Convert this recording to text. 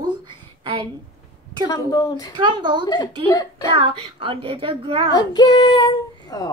And tumbled deep down under the ground. Again.